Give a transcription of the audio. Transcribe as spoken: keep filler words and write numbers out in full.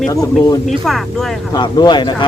มี ทรัพย์สมบูรณ์ มีฝากด้วยค่ะ ฝากด้วยนะครับ